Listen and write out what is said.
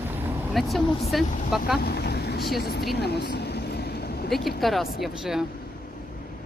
На цьому все. Пока. Ще зустрінемось. Декілька разів я вже.